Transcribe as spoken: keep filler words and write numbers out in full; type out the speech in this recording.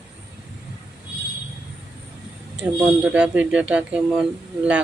বন্ধুরা, ভিডিওটা কেমন লাগ।